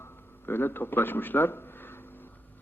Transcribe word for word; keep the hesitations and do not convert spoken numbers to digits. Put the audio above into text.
Böyle toplaşmışlar.